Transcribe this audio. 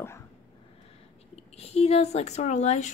He does like sort of live.